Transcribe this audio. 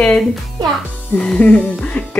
Good. Yeah.